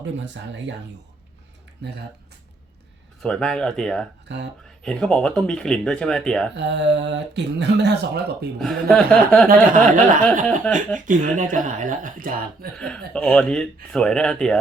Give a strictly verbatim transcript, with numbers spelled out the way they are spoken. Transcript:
ด้วยมวลสารหลายอย่างอยู่นะครับ สวยมากอาเตีย ครับ เห็นเขาบอกว่าต้องมีกลิ่นด้วยใช่ไหมอาเตีย เอ่อกลิ่นนั้นไม่น่าสองร้อยกว่าปีผมคิดว่าน่าจะหายน่าจะหายแล้วล่ะกลิ่นแล้วน่าจะหายแล้วอาจารย์ โอ้อันนี้สวยนะอาเตีย